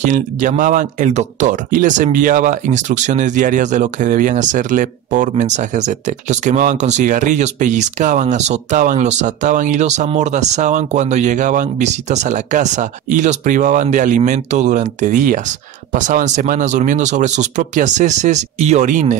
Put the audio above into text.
quien llamaban el doctor, y les enviaba instrucciones diarias de lo que debían hacerle por mensajes de texto. Los quemaban con cigarrillos, pellizcaban, azotaban, los ataban y los amordazaban cuando llegaban visitas a la casa y los privaban de alimento durante días. Pasaban semanas durmiendo sobre sus propias heces y orines.